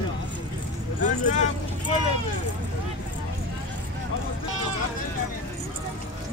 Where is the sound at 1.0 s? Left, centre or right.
Left.